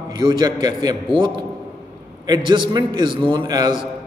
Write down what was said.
योजक कहते हैं। Both adjustment is known as।